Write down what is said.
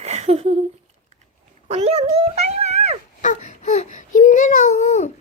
언니, 언니, 빨리 와. 아, 힘들어.